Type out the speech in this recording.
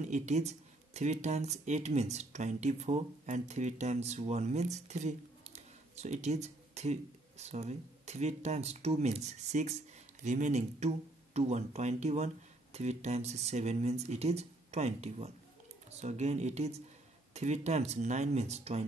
It is 3 times 8 means 24 and 3 times 1 means 3. So it is 3 times 2 means 6, remaining 2, 2 1 21, 3 times 7 means it is 21. So again it is 3 times 9 means 20.